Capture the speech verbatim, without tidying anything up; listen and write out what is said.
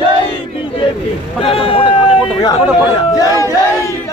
జై.